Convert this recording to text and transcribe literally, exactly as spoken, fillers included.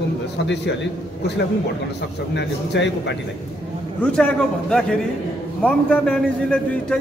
सदस्यहरूले कसैलाई पनि भोट गर्न सक्छ उनीहरूले रुचाएको पार्टीलाई। रुचाएको भन्दाखेरि ममता ब्यानर्जीले दुईटै।